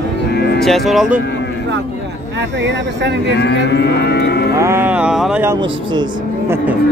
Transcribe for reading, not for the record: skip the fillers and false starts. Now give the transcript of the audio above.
Necha so'raldi? Ha, yana bir sening bersin. Ha, ana yanlışıpsiz.